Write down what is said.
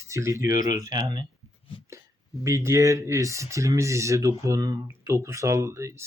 Stili diyoruz yani. Bir diğer stilimiz ise dokusal.